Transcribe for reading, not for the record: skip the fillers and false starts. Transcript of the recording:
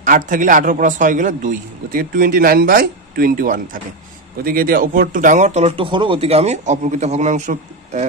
8 থাকিলে 8ৰ পৰা 6 গ'লে 2, গতিকে 29/21 থাকে। গতিকে এতিয়া ওপৰটো ডাঙৰ, তলৰটো সৰু, গতিকে আমি অপ্ৰকৃত ভগ্নাংশ।